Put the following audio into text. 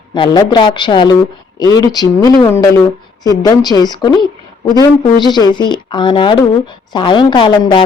నల్ల ద్రాక్షాలు, 7 చిమ్మిలి ఉండలు సిద్ధం చేసుకుని ఉదయం పూజ చేసి ఆనాడు సాయంకాలం దాకా.